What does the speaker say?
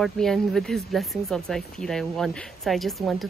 Me, and with his blessings also I feel I won. So I just want to